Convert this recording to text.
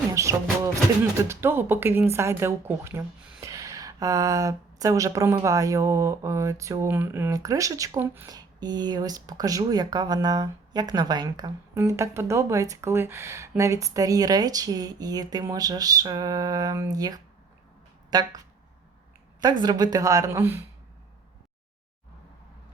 Щоб встигнути до того, поки він зайде у кухню. Це вже промиваю цю кришечку і ось покажу, яка вона як новенька. Мені так подобається, коли навіть старі речі, і ти можеш їх так зробити гарно.